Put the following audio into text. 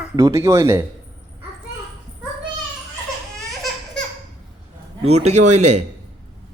ഡ്യൂട്ടിക്ക് പോയില്ലേ? ഡ്യൂട്ടിക്ക് പോയില്ലേ?